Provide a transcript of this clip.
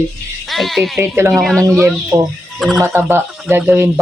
Nagpiprito lang ako ng liempo. Yung mataba, gagawin.